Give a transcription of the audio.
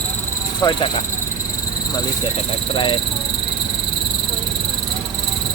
6 টাকা মালয়েশিয়া টাকা প্রায়।